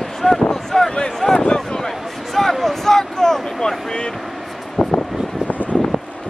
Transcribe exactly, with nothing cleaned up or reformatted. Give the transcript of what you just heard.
Circle, circle, circle, circle, circle. Come on, Creed.